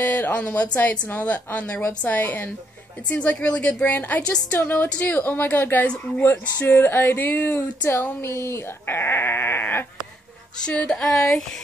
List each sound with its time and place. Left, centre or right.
0.0 s a woman's voice: left
4.5 s a woman's voice: left
6.6 s a sound: left
10.6 s speech: centre